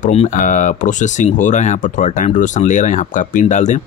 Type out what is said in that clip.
Processing हो रहा है, यहाँ पर थोड़ा टाइम ड्यूरेशन ले रहा है। यहाँ आपका पिन डाल दें।